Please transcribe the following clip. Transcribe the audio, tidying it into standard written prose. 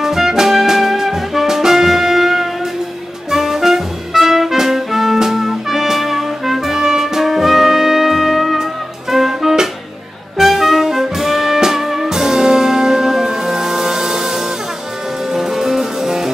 (no speech)